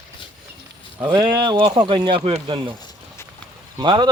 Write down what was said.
હવે ઓખો કરી નાખું એકદમનો મારો તો.